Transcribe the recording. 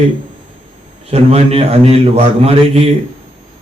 सन्मान्य अनिल वाघमारेजी.